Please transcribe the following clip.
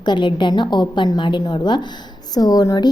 Cooker ಲಿಡ್ಡನ್ನು open ಮಾಡಿ ನೋಡುವ. So ನೋಡಿ.